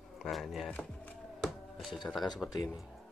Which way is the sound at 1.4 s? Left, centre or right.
Centre.